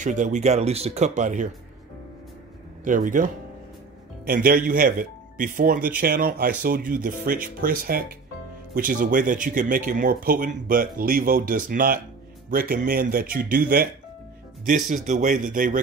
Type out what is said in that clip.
Sure that we got at least a cup out of here. There we go. And there you have it. Before on the channel, I showed you the French press hack, which is a way that you can make it more potent, but Levo does not recommend that you do that. This is the way that they